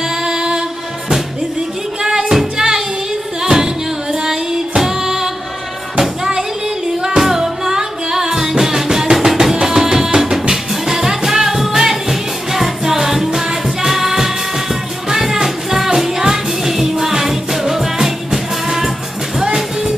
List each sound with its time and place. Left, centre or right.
0.2 s music: centre
2.0 s music: centre